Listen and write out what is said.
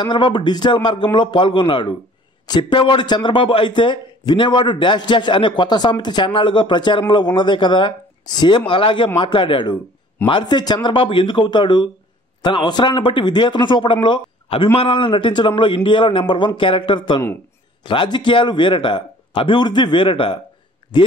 Chandrababu digital మార్గంలో పాల్గొన్నాడు. చెప్పేవాడు చంద్రబాబు అయితే వినేవాడు డాష్ డాష్ అనే కొత్త సామెత చాన్నాళ్లుగా ప్రచారంలో ఉన్నదే కదా. సేమ్ అలాగే మాట్లాడాడు. మారితే చంద్రబాబు ఎందుకవుతాడు? తన అవసరాన్ని బట్టి విధేయతను చూపడంలో, అభిమానాలను నటించడంలో ఇండియాలో నెంబర్ 1 క్యారెక్టర్ తను. రాజకీయాలు వేరట, అభివృద్ధి వేరట.